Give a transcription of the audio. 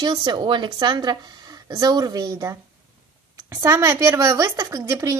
Учился у Александра Заурвейда. Самая первая выставка, где принял